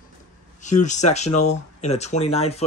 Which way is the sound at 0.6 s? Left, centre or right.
Centre.